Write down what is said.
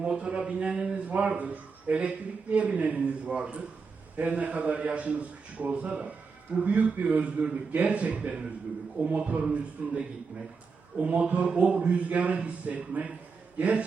Motora bineniniz vardır, elektrikliye bineniniz vardır. Her ne kadar yaşınız küçük olsa da bu büyük bir özgürlük, gerçekten özgürlük. O motorun üstünde gitmek, o motor, o rüzgarı hissetmek gerçekten.